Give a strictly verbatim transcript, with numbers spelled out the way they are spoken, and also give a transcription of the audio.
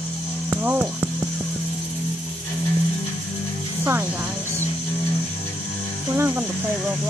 No. Fine, guys. We're not going to play Roblox.